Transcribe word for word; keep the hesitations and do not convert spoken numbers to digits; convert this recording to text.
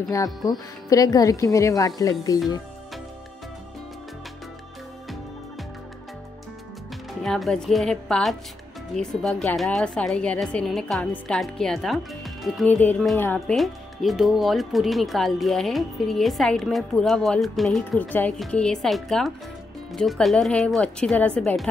मैं आपको पूरे घर की मेरे वाट लग गई है। यहाँ बज गए हैं पाँच। ये सुबह ग्यारह साढ़े ग्यारह से इन्होंने काम स्टार्ट किया था। इतनी देर में यहाँ पे ये दो वॉल पूरी निकाल दिया है। फिर ये साइड में पूरा वॉल नहीं खुरचा है क्योंकि ये साइड का जो कलर है वो अच्छी तरह से बैठा।